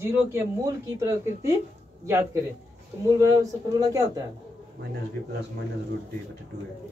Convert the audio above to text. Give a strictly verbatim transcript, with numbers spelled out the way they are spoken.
Zero के मूल की प्रकृति ज्ञात करें। तो मूल बराबर फॉर्मूला क्या होता है? Minus b plus minus root d बटे टू ए।